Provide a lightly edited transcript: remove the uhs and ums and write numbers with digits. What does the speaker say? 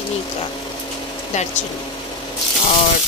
का दालचीनी और।